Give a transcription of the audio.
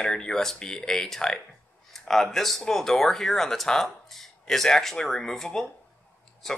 USB-A type. This little door here on the top is actually removable. So